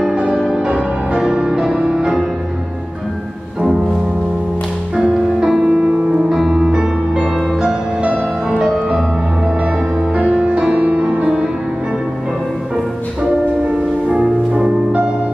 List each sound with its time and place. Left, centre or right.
0.1 s music: right
4.9 s music: centre
10.6 s music: right
13.2 s music: right